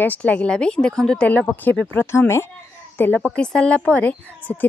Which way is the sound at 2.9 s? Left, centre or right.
Left.